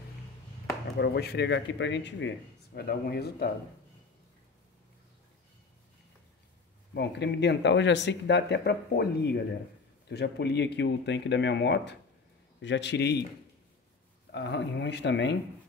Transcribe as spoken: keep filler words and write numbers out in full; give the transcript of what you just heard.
Agora eu vou esfregar aqui pra gente ver se vai dar algum resultado. Bom, creme dental eu já sei que dá até pra polir, galera. Eu já poli aqui o tanque da minha moto. Eu já tirei arranhões também.